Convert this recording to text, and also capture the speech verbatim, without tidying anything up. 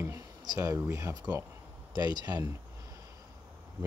So we have got day ten.